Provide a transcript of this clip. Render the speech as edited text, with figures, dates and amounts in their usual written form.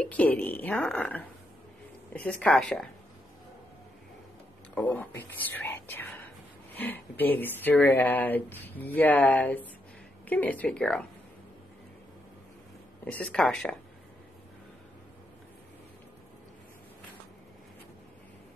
Kitty, huh? This is Kasha. Oh, big stretch. Big stretch. Yes. Give me a sweet girl. This is Kasha.